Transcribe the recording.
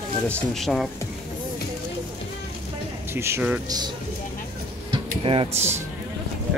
Medicine shop, t-shirts, hats.